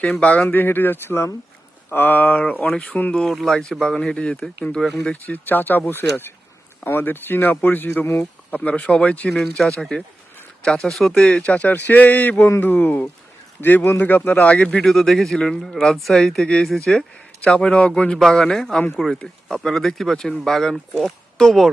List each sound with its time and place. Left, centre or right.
0.0 s speech: centre
0.4 s speech: left
3.2 s speech: centre
5.1 s speech: left
8.5 s speech: centre
9.3 s speech: centre
17.4 s speech: centre